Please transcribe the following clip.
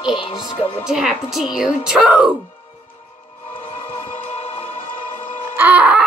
It is going to happen to you too! Ah!